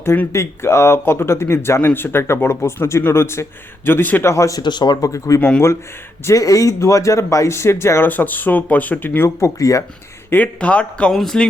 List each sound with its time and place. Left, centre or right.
0.3 s speech: left
3.8 s speech: left
4.2 s speech: left
8.0 s speech: left
9.2 s speech: left
10.2 s speech: left
10.6 s speech: left
11.1 s speech: centre